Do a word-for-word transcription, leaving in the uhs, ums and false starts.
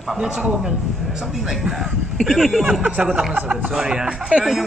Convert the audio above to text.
Hindi, tsaka wag na lang. Something like that. Pero yung Sagot ako ng sagot. Sorry ah. Pero yung